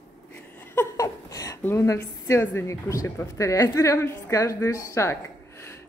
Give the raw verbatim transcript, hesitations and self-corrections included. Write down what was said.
Луна все за Никушей повторяет, прям каждый шаг.